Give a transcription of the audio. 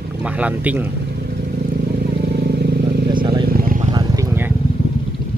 Rumah Lanting. Kalau tidak salah ini rumah lanting ya.